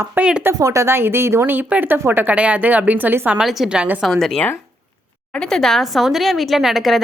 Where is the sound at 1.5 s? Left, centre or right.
Right.